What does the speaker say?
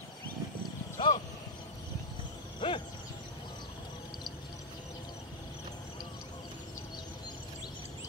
Go.